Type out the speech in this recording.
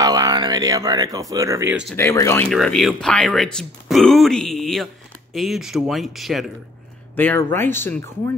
On a video vertical food reviews. Today we're going to review Pirate's Booty Aged White Cheddar. They are rice and corn.